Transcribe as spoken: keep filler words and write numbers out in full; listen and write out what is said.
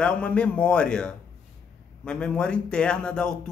Uma memória, uma memória interna da altura.